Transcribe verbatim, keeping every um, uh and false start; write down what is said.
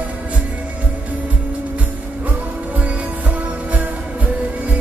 Long way from.